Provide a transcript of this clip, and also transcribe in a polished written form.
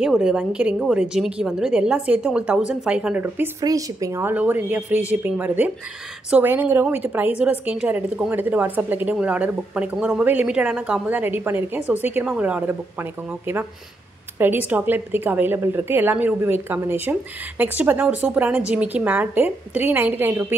ஒரு வங்கி ரிங்கு, ஒரு ஜிமிக்கி வந்துடும். இது எல்லாம் சேர்த்து உங்களுக்கு 1500 rupees, free shipping, all over India free shipping வருது. ஸோ வேணுங்கிறவங்க வித் ப்ரைஸோட ஸ்க்ரீன்ஷாட் எடுத்துக்கோங்க. எடுத்துகிட்டு வாட்ஸ்அப்பில் கிட்ட உங்களோட ஆர்டர் புக் பண்ணிக்கோங்க. ரொம்பவே லிமிட்டடான காம்போ தான் ரெடி பண்ணியிருக்கேன். ஸோ சீக்கிரமாக உங்களோட ஆர்டர் புக் பண்ணிக்கோங்க, ஓகேவா? ரெடி ஸ்டாக்கில் இப்போதைக்கு அவைலபிள் இருக்குது. எல்லாமே Ruby white combination. Next பார்த்தீங்கன்னா ஒரு சூப்பரான ஜிமிக்கி மேட்டு, 399 ருபீஸ்.